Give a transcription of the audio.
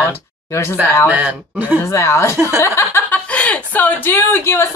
Yours is out. Batman. Yours is out. So do give us